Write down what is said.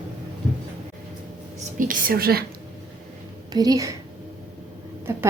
Спікся вже пиріг. Тепер.